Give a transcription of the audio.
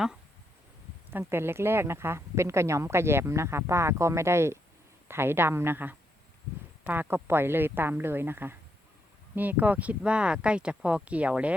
ตั้งแต่แรกๆนะคะ เป็นกระหยอมกระแยมนะคะ ป้าก็ไม่ได้ ไถดำนะคะ ป้าก็ปล่อยเลยตามเลยนะคะ นี่ก็คิดว่าใกล้จะพอเกี่ยวแล้ว